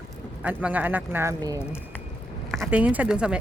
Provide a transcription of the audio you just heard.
At mga anak namin. Nakatingin siya dun sa may